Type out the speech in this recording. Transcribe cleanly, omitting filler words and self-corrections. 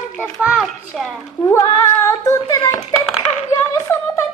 Tante facce. Wow, tutte da intercambiare, sono.